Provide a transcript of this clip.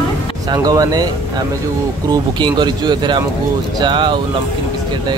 ସାଙ୍ଗମାନେ, ଆମେ ଯେଉଁ କ୍ରୁ ବୁକିଂ କରିଛୁ, ଏଥିରେ ଆମକୁ ଚା ଆଉ ନମକିନ୍ ବିସ୍କେଟ୍।